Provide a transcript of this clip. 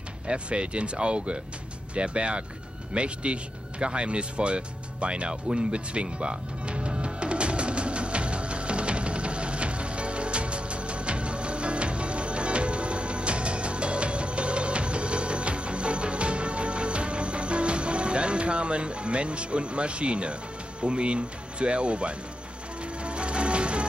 Er fällt ins Auge. Der Berg, mächtig, geheimnisvoll, beinahe unbezwingbar. Dann kamen Mensch und Maschine, um ihn zu erobern.